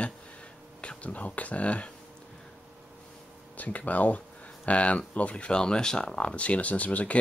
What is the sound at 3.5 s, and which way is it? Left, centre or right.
Speech, left.